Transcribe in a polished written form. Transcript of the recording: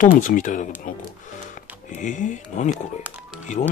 トムズみたいだけど、なんか、何これ、いろん